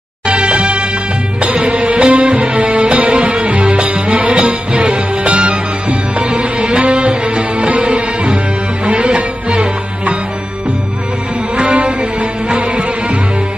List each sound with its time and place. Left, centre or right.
0.3 s music: right
11.5 s music: right